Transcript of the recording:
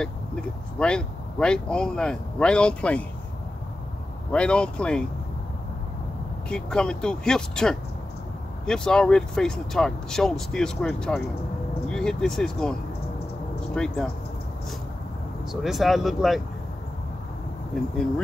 Look at right on line, right on plane. Right on plane. Keep coming through. Hips turn. Hips already facing the target. Shoulders still square to the target line. When you hit this, it's going straight down. So this is how it looked like in